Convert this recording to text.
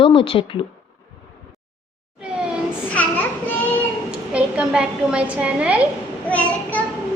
ముచ్చట్లు. Friends, Hello friends, welcome back to my channel. Welcome.